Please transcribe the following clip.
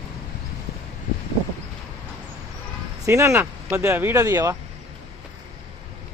సీనన్న కొద్దిగా వీడియో తీయవా?